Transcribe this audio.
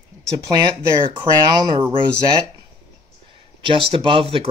To plant their crown or rosette just above the